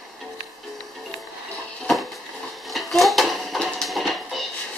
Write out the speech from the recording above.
Good.